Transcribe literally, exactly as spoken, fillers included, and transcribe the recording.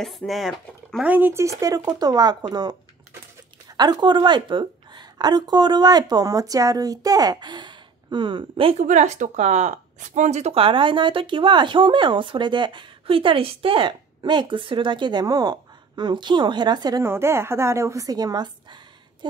ですね、毎日してることは、このアルコールワイプアルコールワイプを持ち歩いて、うん、メイクブラシとかスポンジとか洗えないときは表面をそれで拭いたりしてメイクするだけでも、うん、菌を減らせるので肌荒れを防げます。で